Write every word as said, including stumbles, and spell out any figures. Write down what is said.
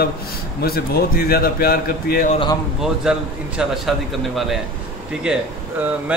मुझसे बहुत ही ज़्यादा प्यार करती है और हम बहुत जल्द इंशाल्लाह शादी करने वाले हैं, ठीक है। मैं।